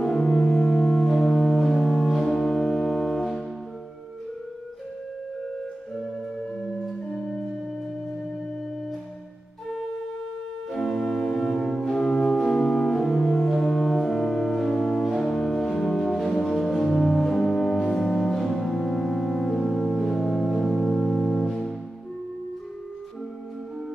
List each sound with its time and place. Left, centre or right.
0.0 s music: centre
6.6 s music: centre
10.7 s organ: centre
11.7 s music: centre